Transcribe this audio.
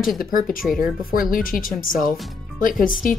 The perpetrator before Lucic himself let Kostic